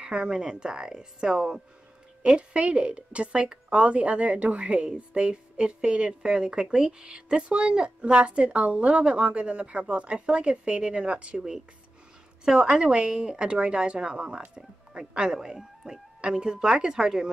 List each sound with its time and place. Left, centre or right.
0.0 s a woman's voice: centre
2.2 s a woman's voice: right
12.4 s a woman's voice: centre
15.3 s speech: centre
16.2 s a woman's voice: right